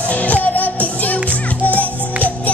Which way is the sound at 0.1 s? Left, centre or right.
Left.